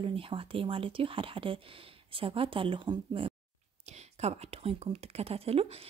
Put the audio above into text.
ኣሕዋተይ ማለት እዩ። ሓደ ሓደ ሰባት ኣለኹም ካብ ዓዲ ኮይንኩም ትከታተሉ።